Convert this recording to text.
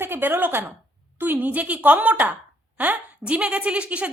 থেকে বেরোলো কেন? তুই নিজে কি কম মোটা? হ্যাঁ, জিমে গেছিলিস কিসের?